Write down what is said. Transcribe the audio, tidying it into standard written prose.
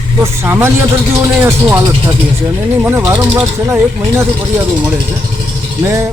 તો સામાન્ય દર્દીઓને અહીંયા શું હાલત થતી હશે? અને એની મને વારંવાર છેલ્લા એક મહિનાથી ફરિયાદો મળે છે. મેં